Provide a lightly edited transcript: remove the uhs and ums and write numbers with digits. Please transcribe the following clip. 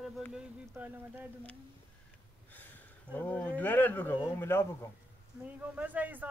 بالای بی بالا درد من. او دویرت بگو، او ملا بگو. میگم مثلا.